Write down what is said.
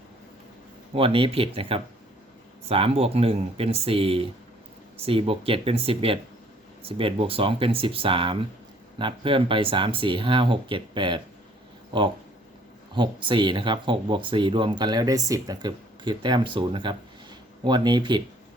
งวดนี้ผิดนะครับ3บวก1เป็น4 4บวก7เป็น11 11บวก2เป็น13นับเพิ่มไป 3 4 5 6 7 8 ออก 6 4 นะครับ6บวก4รวมกันแล้วได้ 10นะครับคือแต้ม0นะครับ งวดนี้ผิด